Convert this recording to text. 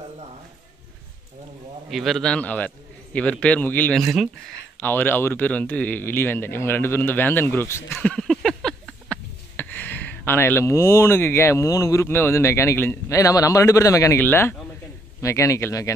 இவர் தான் அவர். இவர் பேர் முகில்வேந்தன், அவர் பேர் வந்து விழிவேந்தன். இவங்க ரெண்டு பேரும் வந்து வேந்தன் குரூப்ஸ். ஆனால் இல்லை, மூணு குரூப்புமே வந்து மெக்கானிக்கல். நம்ம ரெண்டு பேர் தான் மெக்கானிக்கல் இல்லை, மெக்கானிக்கல்.